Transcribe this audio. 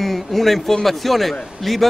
Una informazione libera.